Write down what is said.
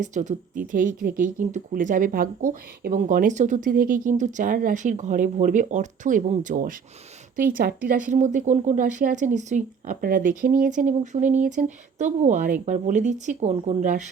চতুর্থী থেকেই কিন্তু খুলে যাবে ভাগ্য এবং গণেশ চতুর্থী থেকেই কিন্তু চার রাশির ঘরে ভরবে অর্থ এবং যশ। তো এই চারটি রাশির মধ্যে কোন কোন রাশি আছে নিশ্চয়ই আপনারা দেখে নিয়েছেন এবং শুনে নিয়েছেন, তবুও আরেকবার বলে দিচ্ছি কোন কোন রাশি।